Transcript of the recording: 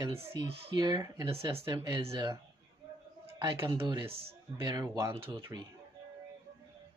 Can see here in the system is I can do this better 1 2 3.